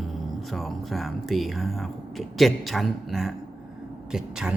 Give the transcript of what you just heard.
1 2 3 4 5 6 7 7ชั้นนะฮะ7ชั้น